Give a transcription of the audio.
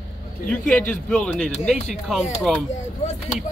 You can't just build a nation. A nation comes from people.